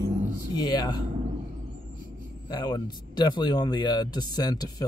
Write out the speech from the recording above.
Yeah. That one's definitely on the descent to